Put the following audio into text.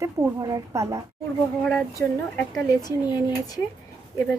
পুর ভরার পালা। পুর ভরার জন্য একটা লেচি নিয়ে নিয়েছি। এবার।